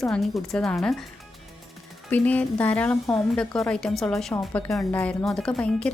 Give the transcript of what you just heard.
വാങ്ങി കുടിച്ചതാണ്. പിന്നെ ധാരാളം home decor items ഉള്ള ഷോപ്പൊക്കെ ഉണ്ടായിരുന്നു. അതൊക്കെ ഭയങ്കര